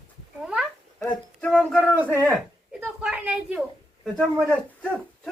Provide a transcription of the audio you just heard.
મામા. અરે ચમ આમ કરેલો છે હે? એ તો કોઈ નહીં થયું. તો ચમ મજા ચમ.